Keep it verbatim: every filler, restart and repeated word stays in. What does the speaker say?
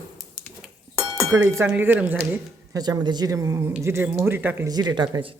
कढई चांगली गरम झाली. ह्याच्यामध्ये जिरे जिरे मोहरी टाकली, जिरे टाकायचे.